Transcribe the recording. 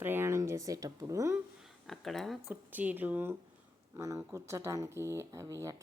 ప్రయాణం చేసేటప్పుడు అక్కడ కుర్చీలు మనం కూర్చోటానికి అవి.